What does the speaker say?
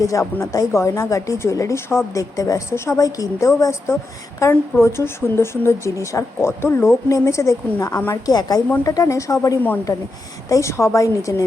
যাব না। তাই গয়নাগাটি, জুয়েলারি সব দেখতে ব্যস্ত, সবাই কিনতেও ব্যস্ত, কারণ প্রচুর সুন্দর সুন্দর জিনিস। আর কত লোক নেমেছে দেখুন না, আমার কি একাই মনটা টানে, সবারই মন টানে, তাই সবাই নিচে নেমে।